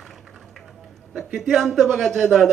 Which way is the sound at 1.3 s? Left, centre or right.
Centre.